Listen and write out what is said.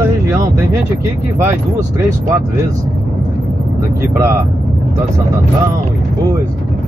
Região. Tem gente aqui que vai duas, três, quatro vezes daqui para Vitória de Santo Antão e coisa.